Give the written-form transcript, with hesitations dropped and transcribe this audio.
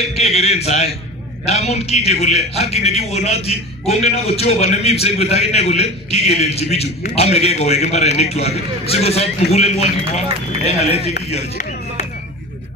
Kekeren sahi. Ndamun kingen kole haki nekiwonoti, kongen akot Jehova nemi kipsengwet akine kole kikelelchi bichu. Amekei kowek mbarenikwak sikosob mugulelwokikwak en ng'alek chekikiyochi.